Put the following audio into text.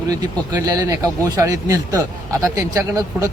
ती पकडलेल्या एका गोशाळेत नेलतं. आता त्यांच्याकडनं पुढं.